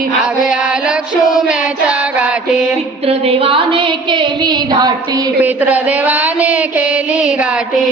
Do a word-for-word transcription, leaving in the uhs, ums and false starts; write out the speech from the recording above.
अगया लक्ष्म्याच्या गाठी. पितृदेवाने केली घाटी. पितृदेवाने केली गाठी.